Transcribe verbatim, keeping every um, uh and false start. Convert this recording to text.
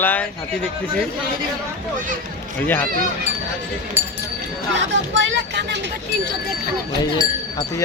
হাতি দেখতেছি, এই যে হাতি, এই যে হাতি।